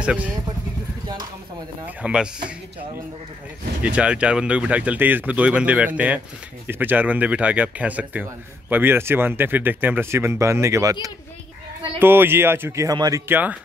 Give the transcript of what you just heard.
सब हम बस ये चार बंदों को बिठा के चलते हैं। इसमें दो ही बंदे बैठते हैं, इसमें चार बंदे बिठा के आप खींच सकते हो। अभी रस्सी बांधते हैं, फिर देखते हैं हम रस्सी बांधने के बाद। तो ये आ चुकी है हमारी क्या?